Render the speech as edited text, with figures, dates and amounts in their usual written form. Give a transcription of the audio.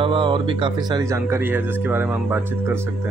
अलावा और भी काफ़ी सारी जानकारी है जिसके बारे में हम बातचीत कर सकते हैं।